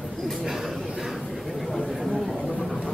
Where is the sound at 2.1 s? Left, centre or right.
Centre.